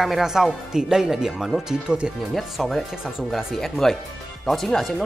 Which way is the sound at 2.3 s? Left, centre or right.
Centre.